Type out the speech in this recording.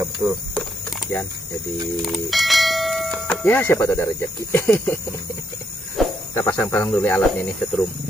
Betul. Yan, jadi ya siapa tahu ada rezeki. Kita pasang-pasang dulu alatnya ini setrum.